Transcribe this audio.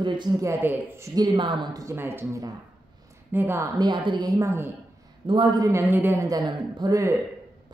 그를 징계하되 죽일 마음은 두지 말지니라. 내가 내 아들에게 희망이 노하기를 맹렬히 하는 자는 벌을.